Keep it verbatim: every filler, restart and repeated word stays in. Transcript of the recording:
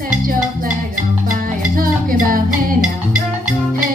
Set your flag on fire, talking about hey now. Hey.